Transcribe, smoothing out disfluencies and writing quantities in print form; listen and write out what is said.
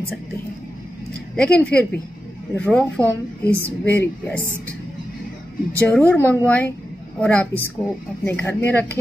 सकते हैं, लेकिन फिर भी raw form is very best. ज़रूर मंगवाएं और आप इसको अपने घर में रखें।